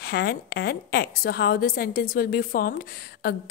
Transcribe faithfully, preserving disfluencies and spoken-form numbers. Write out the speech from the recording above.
Hen and egg. So how the sentence will be formed? A